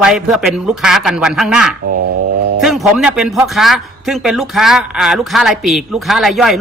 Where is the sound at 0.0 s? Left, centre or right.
Centre.